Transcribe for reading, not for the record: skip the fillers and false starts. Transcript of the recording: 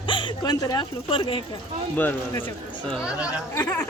कोणतरी आपलं पोरग आहे का? बरं बरं बरं. हो.